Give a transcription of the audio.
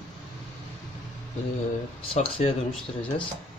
Saksıya dönüştüreceğiz.